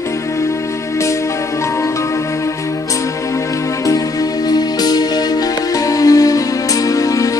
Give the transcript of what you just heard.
(no speech)